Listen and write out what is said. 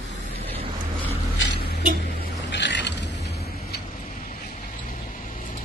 (no speech)